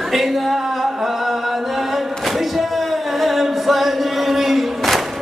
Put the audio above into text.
إذا أنا هشم صدري.